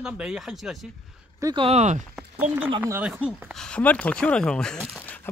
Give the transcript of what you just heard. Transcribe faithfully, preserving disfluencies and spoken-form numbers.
난 매일 한 시간씩. 그러니까 꽁도 막 나라고. 한 마리 더 키워라, 형. 한.